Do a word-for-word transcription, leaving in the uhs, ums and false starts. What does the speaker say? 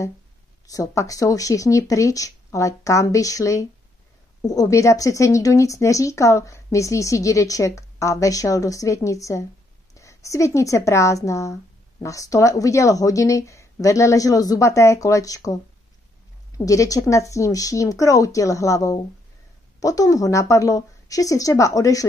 Co pak jsou všichni pryč, ale kam by šli? U oběda přece nikdo nic neříkal, myslí si dědeček a vešel do světnice. Světnice prázdná. Na stole uviděl hodiny, vedle leželo zubaté kolečko. Dědeček nad tím vším kroutil hlavou. Potom ho napadlo, že si třeba odešli.